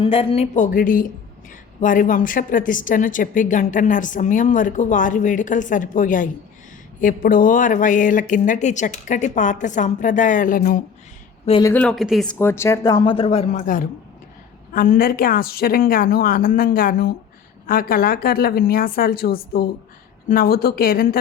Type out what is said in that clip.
అందరినీ పొగిడి వారి వంశ ప్రతిష్టను చెప్పి గంటన్నర సమయం వరకు వారి వేడుకలు సరిపోయాయి. ఎప్పుడో 60 ఏళ్ల కిందటి చక్కటి పాత సాంప్రదాయాలను వెలుగులోకి తీసుకువచ్చారు దామోదర వర్మ గారు. అందరికీ ఆశ్చర్యంగాను ఆనందంగాను ఆ కళాకారుల విన్యాసాలు చూస్తూ నవ్వుతూ కేరింతలు.